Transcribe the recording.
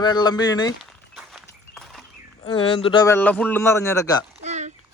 വെള്ളം വീണ് എന്തുട്ടാ വെള്ളം ഫുള്ള് നിറഞ്ഞിടക്ക.